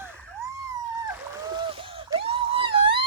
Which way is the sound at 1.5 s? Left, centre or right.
Centre.